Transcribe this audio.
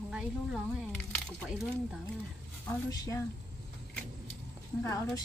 Nqa ib lub los, kuv pom ib lub ntawd. Ob lub siab. Nqa ob lub.